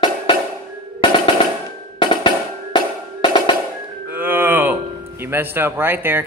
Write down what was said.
Oh, you messed up right there.